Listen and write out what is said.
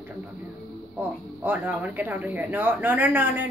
Jump down here. Oh, oh no, I want to get out of here. No, no, no, no, no.